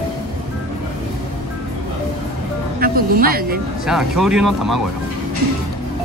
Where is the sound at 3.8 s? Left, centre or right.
Centre.